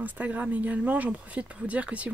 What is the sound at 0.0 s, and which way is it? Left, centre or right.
Speech, right.